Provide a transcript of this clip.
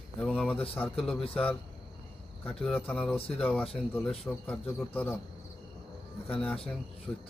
এবং আমাদের circle officer, Katigorah থানার ওসিরাও আসেন, দলের সব কার্যকর্তারাও এখানে আসেন। সত্য।